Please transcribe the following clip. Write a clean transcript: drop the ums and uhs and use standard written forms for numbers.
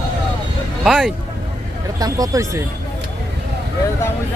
ভাই, এটার দাম কত হয়েছে?